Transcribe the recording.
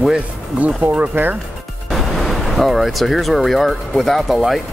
With glue pull repair. All right, so here's where we are without the light.